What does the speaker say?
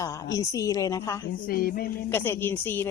อินทรีย์เลยนะคะ อินทรีย์ไม่ เกษตรอินทรีย์